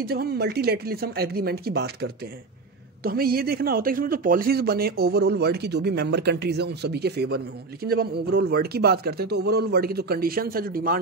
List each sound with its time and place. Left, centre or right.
0.0 s speech: right